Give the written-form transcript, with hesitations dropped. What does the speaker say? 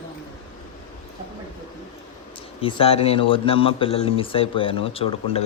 ఈసారి నేను వదినమ్మ పిల్లల్ని మిస్ అయిపోయాను, చూడకుండా.